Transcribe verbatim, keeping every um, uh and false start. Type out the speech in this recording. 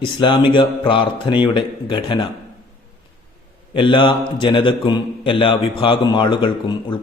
ഇസ്ലാമിക പ്രാർത്ഥനയുടെ ഘടന എല്ലാ ജനതക്കും എല്ലാ വിഭാഗം ആളുകൾക്കും.